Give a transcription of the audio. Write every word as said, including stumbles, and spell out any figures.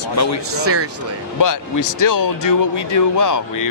But we Seriously. But we still do what we do well. We